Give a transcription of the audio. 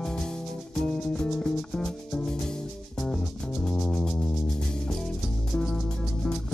(no speech)